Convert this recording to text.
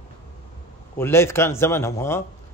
والليث كان زمنهم ها.